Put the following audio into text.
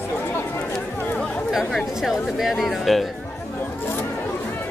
Kind of hard to tell with the Band-Aid on. Yeah.